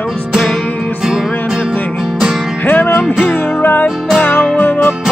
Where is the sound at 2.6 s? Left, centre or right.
Left.